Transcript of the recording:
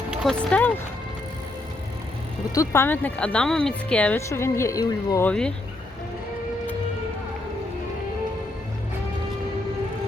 Костел. Бо тут пам'ятник Адаму Міцкевичу, він є і у Львові.